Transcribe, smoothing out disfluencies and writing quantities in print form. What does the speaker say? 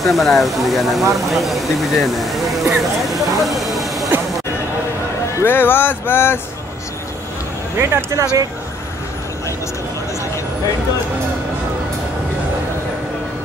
बनाया उसने, क्या नाम है, दिग्विजय ने। वे बस बस। Wait Archana wait.